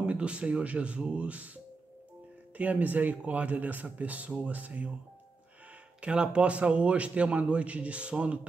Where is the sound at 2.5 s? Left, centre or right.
Right.